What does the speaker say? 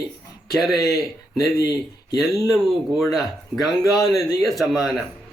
ಕೆರೆ, ನದಿ ಎಲ್ಲವೂ ಕೂಡ ಗಂಗಾ ನದಿಗೆ ಸಮಾನ.